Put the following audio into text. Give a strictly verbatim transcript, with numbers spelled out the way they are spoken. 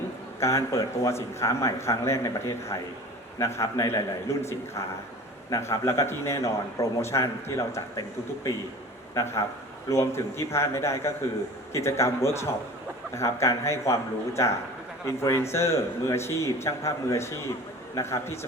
การเปิดตัวสินค้าใหม่ครั้งแรกในประเทศไทยนะครับในหลาย ๆ รุ่นสินค้านะครับแล้วก็ที่แน่นอนโปรโมชั่นที่เราจัดเต็มทุก ๆ ปีนะครับรวมถึงที่พลาดไม่ได้ก็คือกิจกรรมเวิร์กช็อปนะครับการให้ความรู้จากอินฟลูเอนเซอร์มืออาชีพ ช่างภาพมืออาชีพนะครับที่จะ